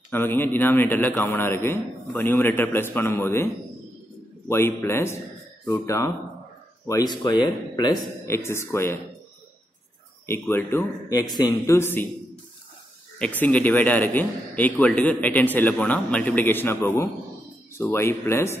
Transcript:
நமக்கு இங்கே டினாமினேட்டரில் காமனாக இருக்குது. இப்போ நியூமரேட்டர் ப்ளஸ் பண்ணும்போது y plus root of y square plus x square equal to x into c. X இங்கே டிவைடாக இருக்குது, ஈக்குவல் டு right hand சைடில் போனால் மல்டிப்ளிகேஷனாக போகும். So y plus